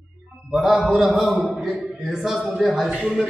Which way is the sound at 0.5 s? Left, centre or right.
Centre.